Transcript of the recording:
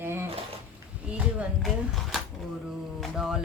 இது வந்து ஒரு.